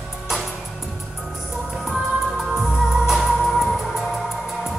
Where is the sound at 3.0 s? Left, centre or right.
Centre.